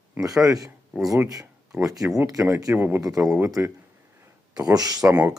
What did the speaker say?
Нехай везуть легкі вудки, на які ви будете ловити того ж самого.